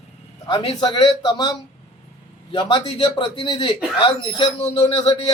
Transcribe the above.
आम्ही सगळे तमाम जमातीचे प्रतिनिधी आज निषेध नोंदवण्यासाठी.